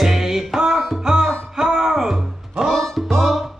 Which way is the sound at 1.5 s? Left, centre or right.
Centre.